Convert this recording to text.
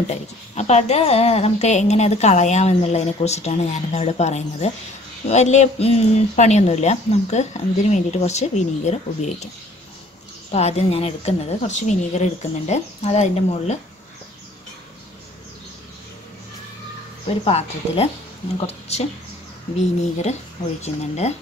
ബുദ്ധിമുട്ടായിരിക്കും. അപ്പോൾ അത് നമുക്ക് എങ്ങനെ അത് കളയാമെന്നുള്ളതിനെ കുറിച്ചിട്ടാണ് ഞാനിന്നിവിടെ പറയുന്നത്. വലിയ പണിയൊന്നുമില്ല. നമുക്ക് അതിന് വേണ്ടിയിട്ട് കുറച്ച് വിനീഗർ ഉപയോഗിക്കാം. അപ്പോൾ ആദ്യം ഞാൻ എടുക്കുന്നത് കുറച്ച് വിനീഗർ എടുക്കുന്നുണ്ട്. അത് അതിന്റെ മുകളിൽ ഒരു പാത്രത്തിൽ ഞാൻ കുറച്ച് വിനീഗർ ഒഴിക്കുന്നുണ്ട്.